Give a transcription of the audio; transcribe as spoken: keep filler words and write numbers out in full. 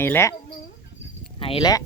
และ ให้และ